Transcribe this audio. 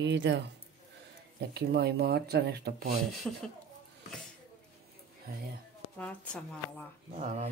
Ide. Neki ima i maca nešto pojesti. A ja. Maca mala. Mala.